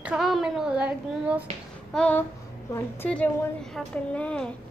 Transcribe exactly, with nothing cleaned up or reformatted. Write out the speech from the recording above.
Comment like oh, one, two, three, one happened there.